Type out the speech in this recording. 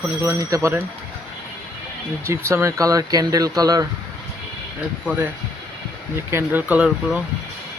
এগুলো নিতে পারেন। জিপসামের colour, candle colour, এরপরে যে ক্যান্ডেল কালারগুলো।